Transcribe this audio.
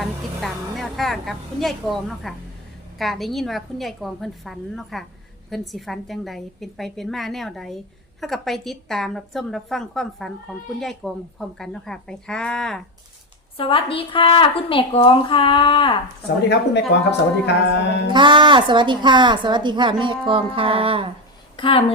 ติดตามแนวทางกับคุณยายกองเนาะค่ะ กะได้ยินว่าคุณยายกองเพิ่นฝันเนาะค่ะ เพิ่นสิฝันจังใดเป็นไปเป็นมาแนวใดเฮาก็ไปติดตามรับชมรับฟังความฝันของคุณยายกองพร้อมกันเนาะค่ะ ไปค่ะ สวัสดีค่ะ คุณแม่กองค่ะ สวัสดีครับคุณแม่กวางครับ สวัสดีครับ ค่ะ สวัสดีค่ะ สวัสดีค่ะแม่กองค่ะ ค่ะมื้อ